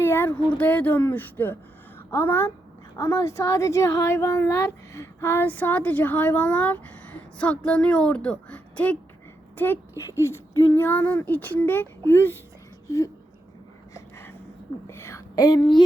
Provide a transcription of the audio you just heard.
Yer hurdaya dönmüştü. Ama sadece hayvanlar saklanıyordu. Tek tek dünyanın içinde 100.